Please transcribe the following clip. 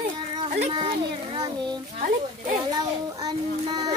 Bismillahirrahmanirrahim. Walau anna.